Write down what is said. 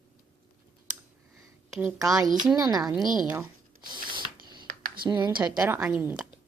그러니까 20년은 아니에요. 20년은 절대로 아닙니다.